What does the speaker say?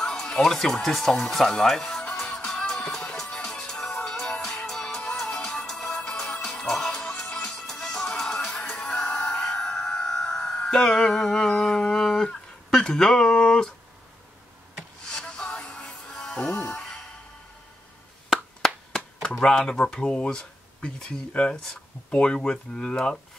I want to see what this song looks like live. Oh. Yeah! BTS! Ooh. Round of applause, BTS, Boy With Luv.